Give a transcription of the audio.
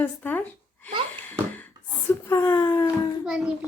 Göster. Süper. Bana.